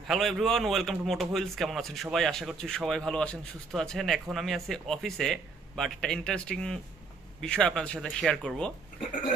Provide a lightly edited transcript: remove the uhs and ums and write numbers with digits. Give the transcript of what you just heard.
Hello everyone, welcome to Moto Wheels. কেমন আছেন সবাই? আশা করছি সবাই ভালো আছেন, সুস্থ আছেন। এখন আমি আছি অফিসে, বাট একটা ইন্টারেস্টিং বিষয় আপনাদের সাথে শেয়ার করব।